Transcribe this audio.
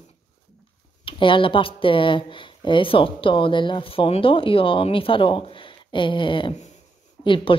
E alla parte sotto del fondo io mi farò il